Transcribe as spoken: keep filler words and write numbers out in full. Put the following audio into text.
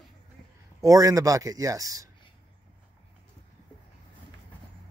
Or in the bucket, yes.